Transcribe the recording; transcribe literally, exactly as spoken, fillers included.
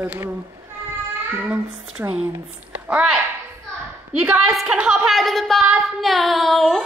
Those little, little strands. All right, you guys can hop out of the bath now.